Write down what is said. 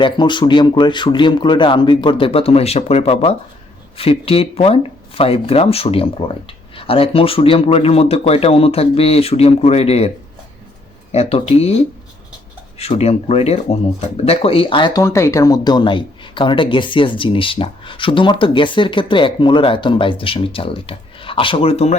এক মোল sodium chloride, sodium ক্লোরাইডের আণবিক ভর দেখবা, তোমরা হিসাব করে পাবা 58.5 গ্রাম সোডিয়াম ক্লোরাইড। আর এক মোল সোডিয়াম ক্লোরাইডের মধ্যে কয়টা অণু থাকবে? সোডিয়াম ক্লোরাইডের এতটি সোডিয়াম ক্লোরাইডের অণু থাকবে। দেখো এই আয়তনটা এটার মধ্যেও নাই, কারণ এটা গ্যাসিয়াস জিনিস না। শুধুমাত্র গ্যাসের ক্ষেত্রে এক মোলের আয়তন 22.4 লিটার। আশা করি তোমরা।